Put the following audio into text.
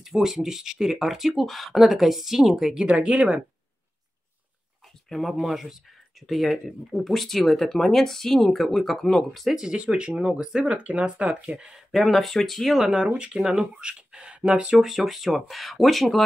84 артикул. Она такая синенькая, гидрогелевая. Сейчас прям обмажусь. Что-то я упустила этот момент. Синенькая. Ой, как много. Представляете, здесь очень много сыворотки на остатки. Прям на все тело, на ручки, на ножки. На все-все-все. Очень классно.